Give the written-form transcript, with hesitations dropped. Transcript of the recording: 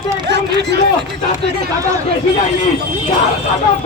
Exam দিয়েছিল তার থেকে কাট অফ বেশি যায়নি, যার কাট অফ।